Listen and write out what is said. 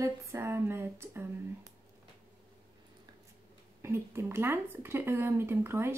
Glitzer, mit dem Glanz, mit dem Gräulich.